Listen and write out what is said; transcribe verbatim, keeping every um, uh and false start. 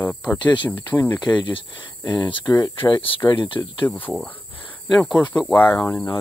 Partition between the cages and screw it tra- straight into the two by four. Then of course put wire on it and all.